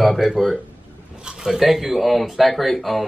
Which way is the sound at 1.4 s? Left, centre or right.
Centre.